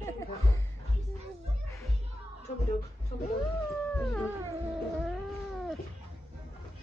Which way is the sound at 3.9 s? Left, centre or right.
Centre.